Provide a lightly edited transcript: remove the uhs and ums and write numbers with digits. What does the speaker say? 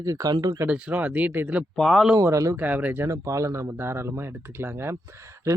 கன்றும் கிடச்சிரும். அதே டயத்தில் பாலும் ஓரளவுக்கு ஆவரேஜான பாலை நம்ம தாராளமாக எடுத்துக்கலாங்க.